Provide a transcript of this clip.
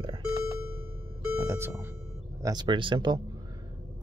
There. And that's all. That's pretty simple.